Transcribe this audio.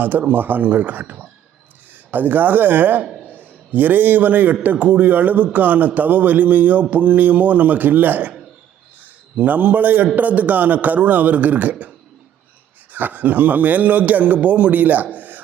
மகான்கள் காட்டுவான். அதுக்காக இறைவனை எட்டக்கூடிய அளவுக்கான தவ வலிமையோ புண்ணியமோ நமக்கு இல்லை. நம்மளை எட்டுறதுக்கான கருணை அவருக்கு இருக்கு. நம்ம மேல் நோக்கி அங்கே போக முடியல.